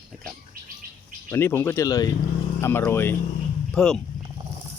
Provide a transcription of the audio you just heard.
นะครับ วันนี้ผมก็จะเลยเอามาโรยเพิ่ม